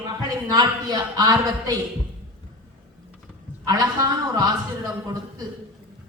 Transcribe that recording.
மகளின் நாட்டிய ஆர்வத்தை அழகான ஒரு ஆசிரியரிடம் கொடுத்து.